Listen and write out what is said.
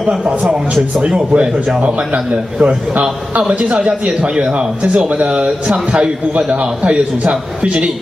办法唱完全首，因为我不会客家话，蛮难的。对，好，那我们介绍一下自己的团员哈，这是我们的唱台语部分的哈，台语的主唱毕吉利。